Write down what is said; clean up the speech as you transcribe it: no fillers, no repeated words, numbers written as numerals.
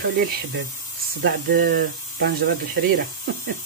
حولي الحباب الصداع د طنجره د الحريره.